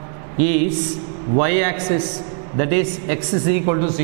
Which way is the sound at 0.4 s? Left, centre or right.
Centre.